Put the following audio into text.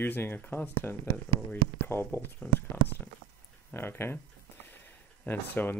Using a constant that we call Boltzmann's constant. Okay? And so in